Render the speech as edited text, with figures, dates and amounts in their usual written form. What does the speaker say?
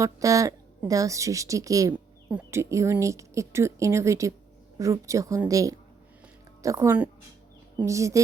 কর্তার দেওয়া সৃষ্টিকে একটু ইউনিক, একটু ইনোভেটিভ রূপ যখন দেই, তখন নিজেদের।